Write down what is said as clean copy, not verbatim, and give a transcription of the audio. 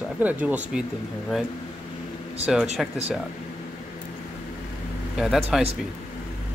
I've got a dual speed thing here, right? So check this out. Yeah, that's high speed.